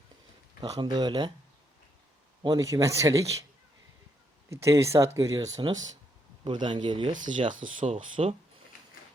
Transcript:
Bakın böyle 12 metrelik bir tesisat görüyorsunuz. Buradan geliyor sıcak su, soğuk su.